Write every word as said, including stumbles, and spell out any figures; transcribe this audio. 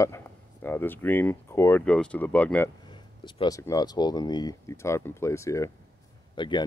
Uh, this green cord goes to the bug net. This Prusik knot's holding the, the tarp in place here. Again,